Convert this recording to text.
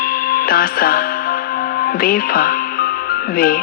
Tasa, Vefa, Ve.